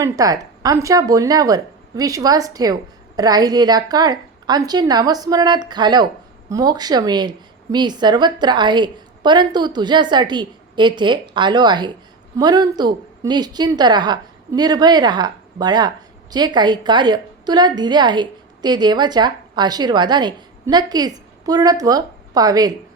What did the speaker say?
म्हणतात, आमच्या बोलण्यावर विश्वास ठेव, राहिलेला काळ आमचे नामस्मरणात घालव, मोक्ष मिळेल. मी सर्वत्र आहे, परंतु तुझ्यासाठी येथे आलो आहे, म्हणून तू निश्चिंत राहा, निर्भय राहा. बाळा, जे काही कार्य तुला दिले आहे ते देवाच्या आशीर्वादाने नक्कीच पूर्णत्व पावेल.